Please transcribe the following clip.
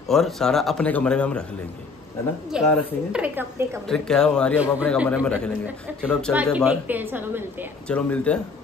और सारा अपने कमरे में हम रख लेंगे, है ना? कहाँ रखेंगे? ट्रिक अपने कमरे। ट्रिक क्या है हमारी, अब अपने कमरे में रख लेंगे। चलो अब चलते हैं बाहर, देखते हैं, चलो मिलते हैं। चलो मिलते हैं।